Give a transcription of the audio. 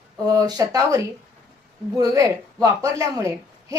शतावरी गुळवेळ वापरल्यामुळे हे.